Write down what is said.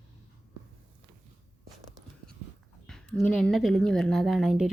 ഇങ്ങനെ എണ്ണ തെളിഞ്ഞ് വരണം, അതാണ് അതിന്റെ.